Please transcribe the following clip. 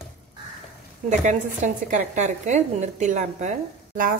இந்த கன்சிஸ்டன்சி கரெக்டாக இருக்குது, நிறுத்திடலாம். இப்போ லாஸ்ட்.